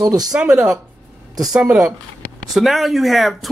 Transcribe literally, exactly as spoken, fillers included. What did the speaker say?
So to sum it up, to sum it up, so now you have